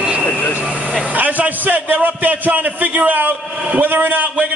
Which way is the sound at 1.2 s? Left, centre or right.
Right.